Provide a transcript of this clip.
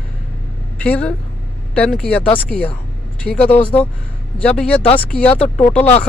फिर 10 किया, 10 किया। ठीक है दोस्तों, जब ये 10 किया तो टोटल आखिर।